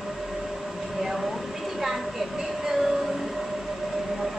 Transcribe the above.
เดี๋ยววิธีการเก็บนิดนึง